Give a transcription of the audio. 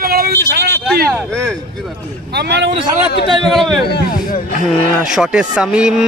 শটে সামিম।